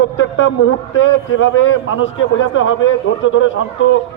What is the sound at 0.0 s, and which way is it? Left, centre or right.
A man's voice, left.